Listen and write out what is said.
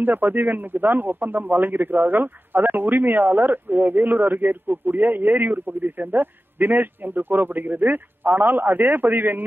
இந்த பதிவெண்ணுக்கு தான் ஒப்பந்தம் வழங்கியிருக்கிறார்கள். அதன் உரிமையாளர் வேலூர் அருகே இருக்கக்கூடிய ஏரியூர் பகுதியை சேர்ந்த தினேஷ் என்று கூறப்படுகிறது. ஆனால் அதே பதிவெண்ணில்